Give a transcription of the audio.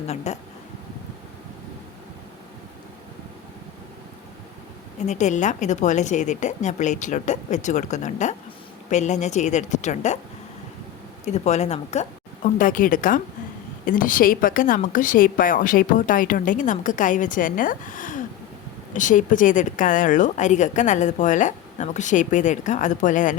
എന്നിട്ടെല്ലാം ഇതുപോലെ ചെയ്തിട്ട് ഞാൻ പ്ലേറ്റിലോട്ട് വെച്ച് കൊടുക്കുന്നുണ്ട്. അപ്പോൾ എല്ലാം ഞാൻ ചെയ്തെടുത്തിട്ടുണ്ട്. ഇതുപോലെ നമുക്ക് ഉണ്ടാക്കിയെടുക്കാം. ഇതിന്റെ ഷേപ്പൊക്കെ നമുക്ക് ഷേപ്പ് ഔട്ടായിട്ടുണ്ടെങ്കിൽ നമുക്ക് കൈ വെച്ച് തന്നെ ഷേപ്പ് ചെയ്തെടുക്കാനേ ഉള്ളൂ. അരികൊക്കെ നല്ലതുപോലെ നമുക്ക് ഷേപ്പ് ചെയ്തെടുക്കാം. അതുപോലെ തന്നെ.